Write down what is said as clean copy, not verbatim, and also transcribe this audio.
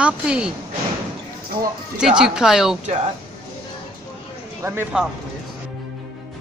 Happy. Did you, Kyle? Jack, let me pound, please.